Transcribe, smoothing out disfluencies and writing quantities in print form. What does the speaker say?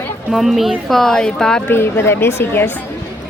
Mummy, ફઈ, ભાભી બધા બેસી ગયા છે.